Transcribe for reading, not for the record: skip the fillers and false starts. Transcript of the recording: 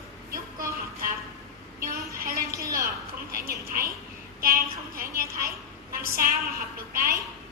Giúp cô học tập. Nhưng Helen Keller không thể nhìn thấy, càng không thể nghe thấy, làm sao mà học được đây?